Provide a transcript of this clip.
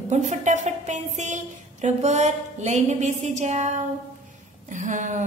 પણ ફટાફટ pencil, rubber લઈને બેસી જાઓ. હા.